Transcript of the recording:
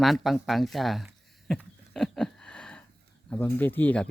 มันปังๆ จ้า เอาเบิ่งเวทีครับ